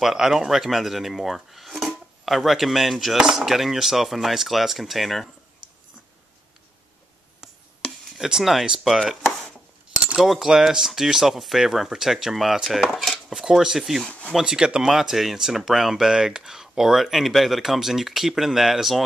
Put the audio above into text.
But I don't recommend it anymore. I recommend just getting yourself a nice glass container. It's nice, but go with glass, do yourself a favor and protect your mate. Of course, once you get the mate, it's in a brown bag or any bag that it comes in, you can keep it in that as long